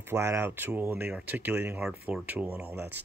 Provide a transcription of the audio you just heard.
Flat out tool and the articulating hard floor tool and all that stuff.